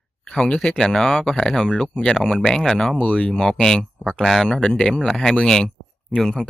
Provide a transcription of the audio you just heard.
Không nhất thiết là nó có thể là lúc giai đoạn mình bán là nó 11.000 hoặc là nó đỉnh điểm là 20.000. Như mình phân tích.